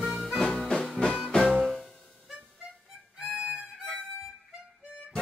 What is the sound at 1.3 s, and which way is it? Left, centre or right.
Music, centre.